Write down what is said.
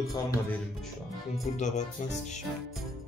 Kalmadı elimde şu an. Bulgur da batmaz ki şimdi.